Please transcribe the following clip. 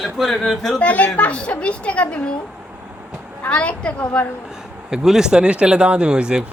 তাহলে 520 টাকা দিমু, আর একটা কভার। গুলিস্তান স্টাইলে দামাদামি হয়েছে।